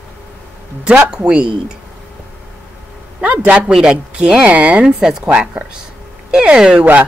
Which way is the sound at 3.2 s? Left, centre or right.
Right.